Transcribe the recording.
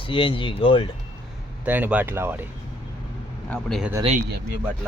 CNG gold ત્રણ બાટલાવાળી. આપણે હેતા રહી ગયા બે બાટલા.